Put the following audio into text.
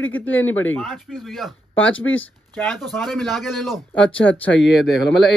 कितनी लेनी पड़ेगी? 5 पीस भैया। 5 पीस, चाहे तो सारे मिला के ले लो। अच्छा, ये देख लो, मतलब।